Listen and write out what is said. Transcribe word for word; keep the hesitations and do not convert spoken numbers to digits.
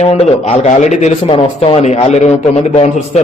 ఉండదు. వాళ్ళకి ఆల్రెడీ తెలుసు మనం వస్తామని. వాళ్ళు ఇరవై ముప్పై మంది బౌన్సర్స్.